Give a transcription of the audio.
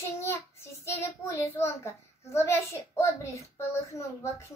Тишине свистели пули звонко, зловещий отблеск полыхнул в окне.